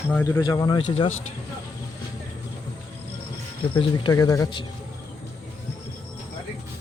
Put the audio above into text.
নয় দুটো চাপানো হয়েছে জাস্ট। পেছন দিকটাকে দেখাচ্ছি।